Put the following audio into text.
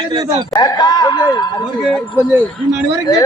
Phone చేయి.